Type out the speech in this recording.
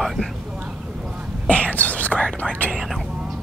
Button and subscribe to my channel.